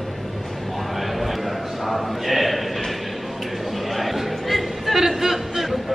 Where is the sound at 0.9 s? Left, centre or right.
Centre.